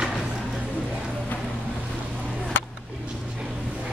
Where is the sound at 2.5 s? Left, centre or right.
Left.